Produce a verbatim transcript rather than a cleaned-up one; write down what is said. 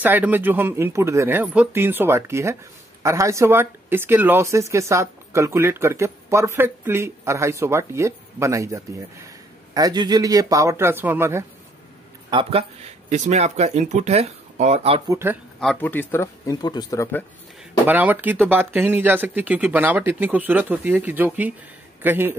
Side में जो हम इनपुट दे रहे हैं वो तीन सौ वाट की है। अढ़ाई सौ वाट इसके लॉसेस के साथ कैलकुलेट करके परफेक्टली अढ़ाई सौ वाट ये बनाई जाती है। एज यूजुअली ये पावर ट्रांसफार्मर है आपका, इसमें आपका इनपुट है और आउटपुट है। आउटपुट इस तरफ, इनपुट उस तरफ है। बनावट की तो बात कहीं नहीं जा सकती क्योंकि बनावट इतनी खूबसूरत होती है कि जो कि कहीं।